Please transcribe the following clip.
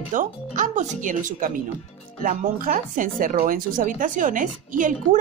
Ambos siguieron su camino. La monja se encerró en sus habitaciones y el cura